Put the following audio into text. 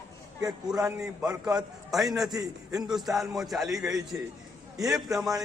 કે કુરાનની બરકત અહીં નથી, હિન્દુસ્તાનમાં ચાલી ગઈ છે. એ પ્રમાણે.